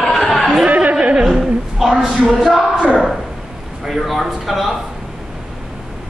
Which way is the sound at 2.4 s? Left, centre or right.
Centre.